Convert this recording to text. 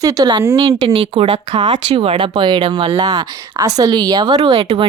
పరిస్థితులన్నింటినీ కూడా కాచి వడపోయడం వల్ల అసలు ఎవరు ఎటువంటి